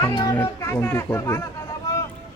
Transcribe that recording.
Net বন্দি করবে।